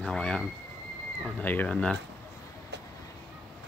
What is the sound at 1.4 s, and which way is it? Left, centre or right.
Speech, left.